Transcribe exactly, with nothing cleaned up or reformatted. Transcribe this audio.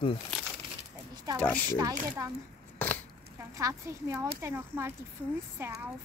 Wenn ich da Das steige, dann, dann kratze ich mir heute noch mal die Füße auf.